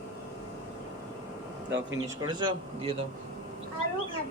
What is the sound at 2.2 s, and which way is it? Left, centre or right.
Speech, centre.